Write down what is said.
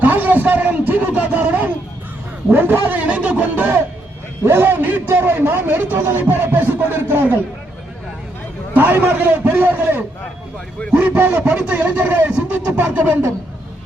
காங்கிரஸ் காரனும் திமுக காரனும் ஒன்றாக இணைந்து கொண்டு ஏதோ நீட் தேர்வை நாம் எடுத்து வந்ததை போல பேசிக் கொண்டிருக்கிறார்கள். தாய்மார்களே, பெரியோர்களே, குறிப்பாக படித்த இளைஞர்களை சிந்தித்து பார்க்க வேண்டும்.